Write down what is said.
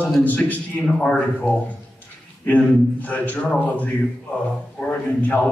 2016 article in the Journal of the Oregon